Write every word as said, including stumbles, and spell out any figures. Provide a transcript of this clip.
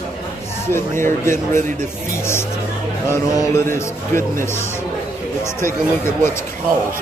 Sitting here getting ready to feast on all of this goodness. Let's take a look at what's called.